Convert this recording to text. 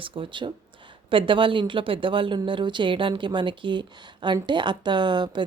చేసుకోవచ్చు. పెద్దవాళ్ళు, ఇంట్లో పెద్దవాళ్ళు ఉన్నారు చేయడానికి మనకి అంటే అత్త.